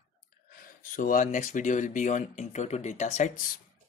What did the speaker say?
So our next video will be on intro to datasets.